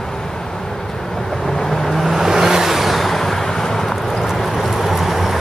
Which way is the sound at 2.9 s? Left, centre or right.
Centre.